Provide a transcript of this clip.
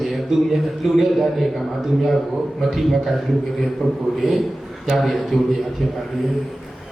ရင်သူများလှူတဲ့တန်းတွေကမှသူများကိုမထိမခိုက်လှူခဲ့တဲ့ပုဂ္ဂိုလ်တွေရတဲ့အကျိုးတရားဖြစ်ပါလေ။